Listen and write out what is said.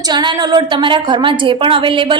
ચણાનો લોટ તમારા ઘરમાં જે પણ અવેલેબલ.